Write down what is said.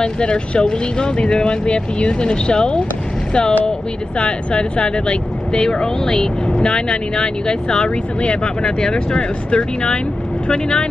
Ones that are show legal. These are the ones we have to use in a show. So I decided, like, they were only $9.99. You guys saw recently I bought one at the other store. It was $39, $29.